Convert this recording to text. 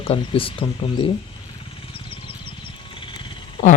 కనిపిస్తుంటుంది.